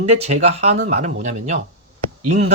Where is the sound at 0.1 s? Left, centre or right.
Right.